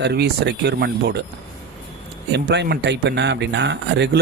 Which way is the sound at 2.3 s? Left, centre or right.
Right.